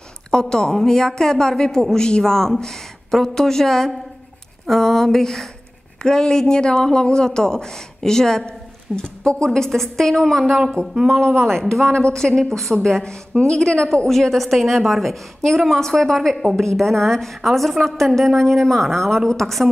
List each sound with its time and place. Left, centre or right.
0.3 s a woman's voice: centre
9.5 s a woman's voice: centre
11.8 s a woman's voice: left
12.1 s a woman's voice: centre